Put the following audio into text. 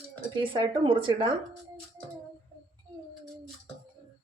പീസായിട്ട് മുറിച്ചിടാം.